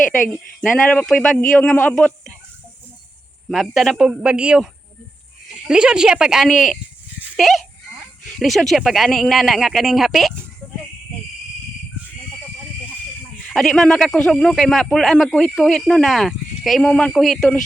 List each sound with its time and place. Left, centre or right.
0.6 s speech: centre
3.5 s speech: centre
5.6 s speech: centre
13.5 s speech: centre